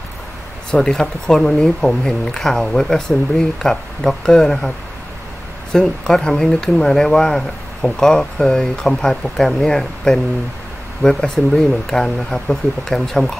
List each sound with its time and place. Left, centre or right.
0.7 s speech: centre